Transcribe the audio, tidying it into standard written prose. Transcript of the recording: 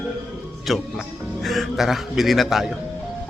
Joke lang. Tara, bili na tayo.